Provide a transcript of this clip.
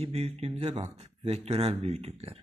Büyüklüğümüze baktık. Vektörel büyüklükler.